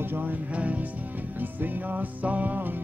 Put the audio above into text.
Join hands and sing our song.